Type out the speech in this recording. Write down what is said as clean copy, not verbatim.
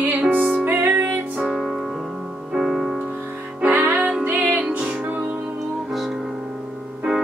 In spirit and in truth.